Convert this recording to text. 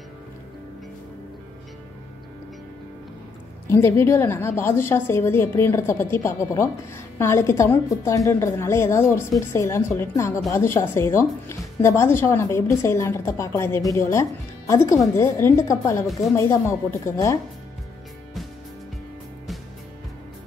இந்த வீடியோவில் நாம் பாதுஷா செய்வது எப்படின்றத பற்றி பார்க்க போகிறோம். நாளைக்கு தமிழ் புத்தாண்டுன்றதுனால ஏதாவது ஒரு ஸ்வீட் செய்யலான்னு சொல்லிட்டு நாங்கள் பாதுஷா செய்தோம். இந்த பாதுஷாவை நம்ம எப்படி செய்யலான்றதை பார்க்கலாம் இந்த வீடியோவில். அதுக்கு வந்து 2 கப் அளவுக்கு மைதா மாவு போட்டுக்கோங்க.